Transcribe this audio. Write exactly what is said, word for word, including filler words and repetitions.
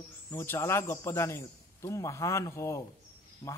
నువ్వు చాలా గొప్పదాని, తుమ్ మహాన్ హో.